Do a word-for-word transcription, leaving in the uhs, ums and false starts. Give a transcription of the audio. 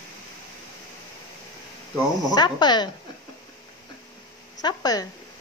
Tomo. Siapa? Siapa?